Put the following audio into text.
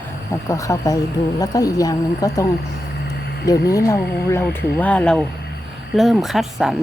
แล้วก็เข้าไปดูแล้วก็อีกอย่างหนึ่งก็ต้อง เดี๋ยวนี้เราถือว่าเรา เริ่มคัดสรร